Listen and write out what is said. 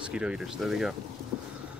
Mosquito eaters. There they go.